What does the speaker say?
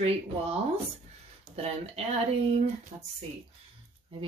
Straight walls that I'm adding. Let's see, maybe.